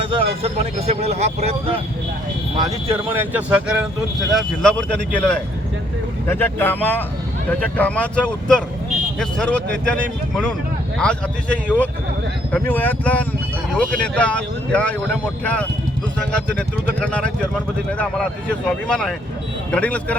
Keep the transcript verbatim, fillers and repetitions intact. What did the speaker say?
औषध पाणी कसे मिळेल हा प्रयत्न माजी चेअरमन यांच्या सहकार्यातून सगळ्या जिल्हाभर त्यांनी केलेला आहे. त्याच्या कामा त्याच्या कामाचं उत्तर हे सर्व नेत्यांनी म्हणून आज अतिशय युवक, कमी वयातला युवक नेता आज या एवढ्या मोठ्या दूध संघाचं नेतृत्व करणारा चेअरमनपदी नेता, आम्हाला अतिशय स्वाभिमान आहे. गडहिंग्लजकर.